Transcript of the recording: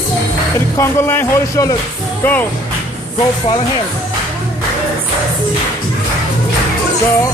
In the Congo line, hold the shoulders. Go. Go, follow him. Go.